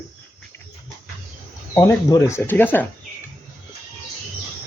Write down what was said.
অনেক ধরেছে, ঠিক আছে।